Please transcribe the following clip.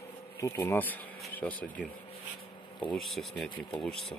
Тут у нас сейчас один. Получится снять, не получится.